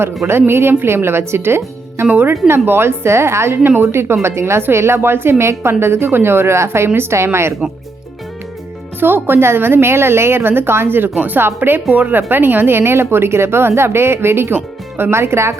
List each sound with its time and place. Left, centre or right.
0.3 s a woman's voice: right
7.6 s a woman's voice: right
9.0 s a woman's voice: right